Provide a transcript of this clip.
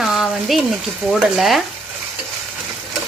நான் வந்து இன்றைக்கி போடலை.